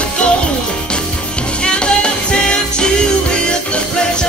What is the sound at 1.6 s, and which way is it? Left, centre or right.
Music, left.